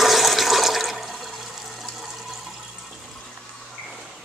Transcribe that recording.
(no speech)